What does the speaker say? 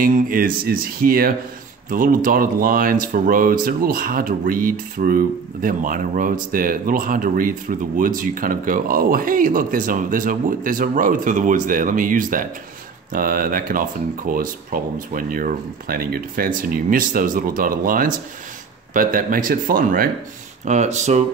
Is here. The little dotted lines for roads, they're a little hard to read through. They're minor roads. They're a little hard to read through the woods. You kind of go, oh, hey, look, there's a road through the woods there. Let me use that. That can often cause problems when you're planning your defense and you miss those little dotted lines. But that makes it fun, right? So